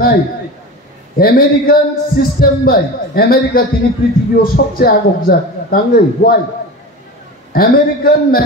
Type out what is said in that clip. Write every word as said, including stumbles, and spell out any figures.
American system by America তিনি পৃথিবী সবচেয়ে আগকজাক তাঙ্গই। Why American?